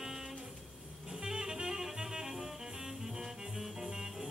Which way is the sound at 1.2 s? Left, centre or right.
Centre.